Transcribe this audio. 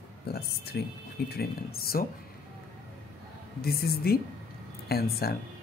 plus 3, it remains. So this is the answer.